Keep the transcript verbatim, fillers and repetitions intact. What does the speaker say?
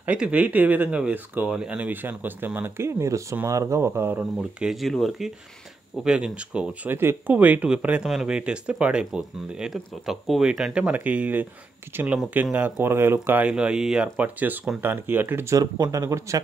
అయితే వెయిట్ ఏ విధంగా వేసుకోవాలి అనే విషయానికి వస్తే మనకి మీరు సుమారుగా ఒక రెండు మూడు కేజీల వరకు ఉపయోగించుకోవచ్చు. అయితే ఎక్కువ వెయిట్, విపరీతమైన వెయిట్ వేస్తే పాడైపోతుంది. అయితే తక్కువ వెయిట్ అంటే మనకి కిచెన్లో ముఖ్యంగా కూరగాయలు, కాయలు అవి ఏర్పాటు చేసుకుంటానికి, అటు ఇటు జరుపుకుంటానికి కూడా.